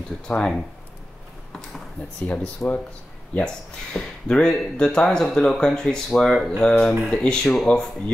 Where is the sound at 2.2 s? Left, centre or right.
Left.